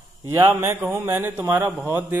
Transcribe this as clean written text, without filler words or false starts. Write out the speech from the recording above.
या मैं कहूँ मैंने तुम्हारा बहुत देर।